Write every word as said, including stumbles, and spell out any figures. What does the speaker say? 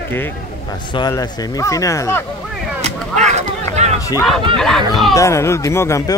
Que pasó a la semifinal. Allí, Fontana, el último campeón.